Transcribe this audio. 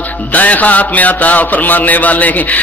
दाएं हाथ में अता फरमाने वाले हैं।